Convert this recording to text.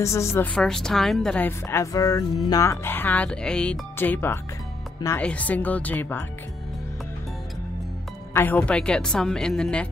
This is the first time that I've ever not had a Jbuck. Not a single Jbuck. I hope I get some in the